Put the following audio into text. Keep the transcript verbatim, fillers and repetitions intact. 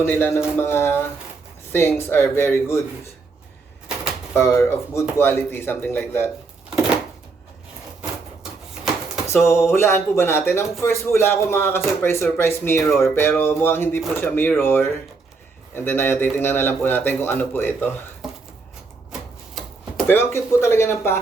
Nila ng mga things are very good or of good quality, something like that. So, hulaan po ba natin? Ang first hula ko, mga ka-surprise surprise, mirror. Pero mukhang hindi po siya mirror. And then, ayun, titingnan na lang po natin kung ano po ito. Pero ang cute po talaga ng.